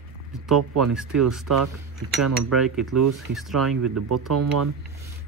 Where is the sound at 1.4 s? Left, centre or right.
Right.